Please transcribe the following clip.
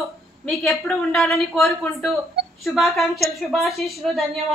మీకు ఎప్పుడు ఉండాలని కోరుకుంటూ శుభాకాంక్షలు, శుభాశీస్సులు, ధన్యవాదాలు.